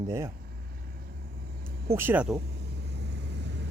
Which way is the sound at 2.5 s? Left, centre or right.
Right.